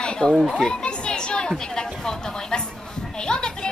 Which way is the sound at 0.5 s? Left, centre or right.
Centre.